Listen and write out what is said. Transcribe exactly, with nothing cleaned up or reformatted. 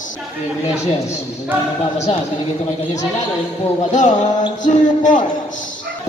Iglesias, nagpapasa, binigay ito kay Kanya sa ilalim, Pugadon, two points.